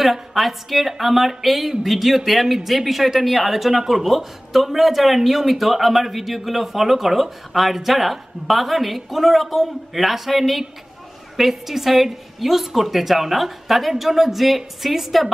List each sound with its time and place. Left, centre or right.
0.0 s a woman's voice: centre